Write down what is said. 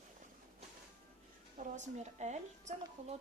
Розмір L. Це на холодну.